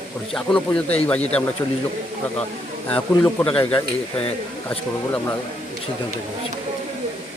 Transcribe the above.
করেছি। এখনও পর্যন্ত এই বাজেটে আমরা 40 লক্ষ টাকা, 20 লক্ষ টাকা এখানে কাজ করবো বলে আমরা সিদ্ধান্ত নিয়েছি।